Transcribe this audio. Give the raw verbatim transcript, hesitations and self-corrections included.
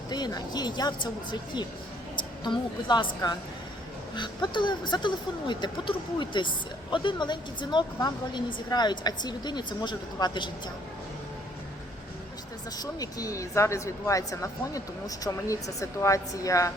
Людина, є я в цьому житті. Тому, будь ласка, потеле- зателефонуйте, потурбуйтесь. Один маленький дзвінок вам ролі не зіграють, а цій людині це може врятувати життя. Вибачте за шум, який зараз відбувається на фоні, тому що мені ця ситуація.